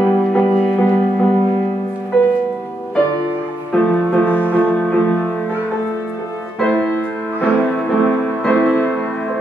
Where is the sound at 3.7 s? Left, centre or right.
Centre.